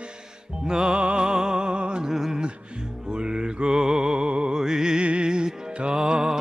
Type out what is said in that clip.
나는 울고 있다.